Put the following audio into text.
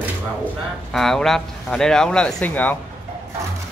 Vào ốp lát. À, ốp lát. Ở đây là ốp lát vệ sinh phải không?